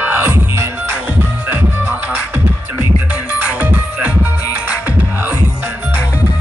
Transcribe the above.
In full effect, uh-huh. Tamika in full effect, yeah. It's in full.